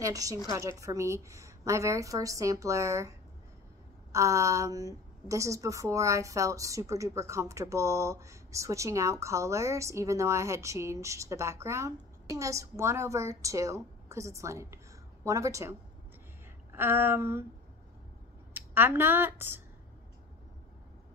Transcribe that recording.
Interesting project for me. My very first sampler. This is before I felt super duper comfortable switching out colors, even though I had changed the background. This 1/2, because it's linen, 1/2. I'm not